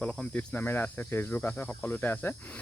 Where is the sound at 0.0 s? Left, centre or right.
Centre.